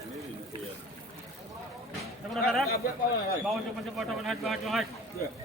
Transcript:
તમારા તારા 52, 54, 56, 58, 60, 62, 64.